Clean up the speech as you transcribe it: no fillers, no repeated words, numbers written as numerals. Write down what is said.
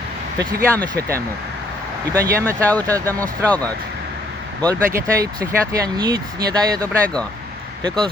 Sprzeciwiamy się temu i będziemy cały czas demonstrować, bo LBGT i psychiatria nic nie daje dobrego, tylko